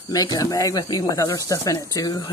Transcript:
Make a bag with me with other stuff in it too.